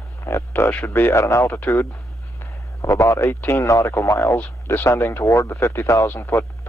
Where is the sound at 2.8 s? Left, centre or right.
Left.